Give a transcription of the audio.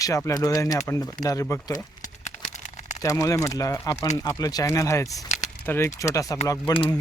आपल्या डोळ्यांनी आपण डायरेक्ट बघतोय. त्यामुळे म्हटलं आपण आपलं चॅनल आहेच तर एक छोटासा ब्लॉग बनवून.